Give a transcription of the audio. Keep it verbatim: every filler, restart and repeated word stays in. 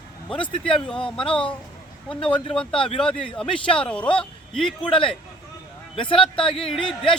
ಮನಸ್ಥಿತಿಯ ಆ, ಮನವನ್ನು ಹೊಂದಿರುವಂಥ ವಿರೋಧಿ ಅಮಿತ್ ಶಾ ರವರು ಈ ಕೂಡಲೇ ಬೆಸರತ್ತಾಗಿ ಇಡೀ ದೇಶ.